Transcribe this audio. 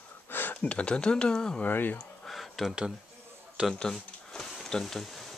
Dun dun dun dun. Where are you? Dun dun dun dun dun dun.